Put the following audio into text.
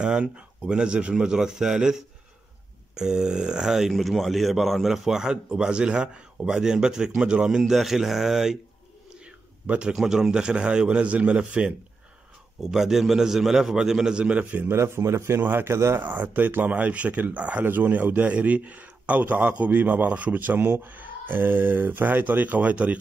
الآن، وبنزل في المجرى الثالث هاي المجموعة اللي هي عبارة عن ملف واحد وبعزلها، وبعدين بترك مجرى من داخلها هاي، بترك مجرى من داخلها هاي وبنزل ملفين، وبعدين بنزل ملف، وبعدين بنزل ملفين، ملف وملفين، وهكذا حتى يطلع معي بشكل حلزوني أو دائري أو تعاقبي، ما بعرف شو بتسموه. فهاي طريقة وهي طريقة.